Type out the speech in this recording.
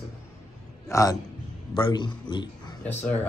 Brody? Yes, sir.